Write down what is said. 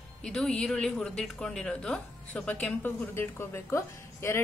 ಇದು ಈರುಳ್ಳಿ ಹುರಿದಿಟ್ಕೊಂಡಿರೋದು, ಸ್ವಲ್ಪ ಕೆಂಪಗೆ ಹುರಿದಿಟ್ಕೋಬೇಕು. 2.